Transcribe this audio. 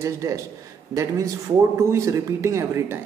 Dash dash. That means 4 2 is repeating every time.